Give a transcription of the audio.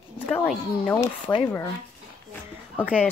It's got like no flavor. Okay,